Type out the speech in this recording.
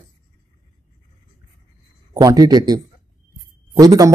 Quantitative. कोई भी।